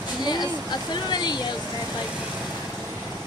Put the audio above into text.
ये असल वाली है उसमें।